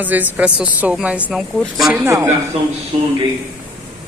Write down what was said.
Às vezes pra Sossô, mas não curti, não. Ligação de Song, hein?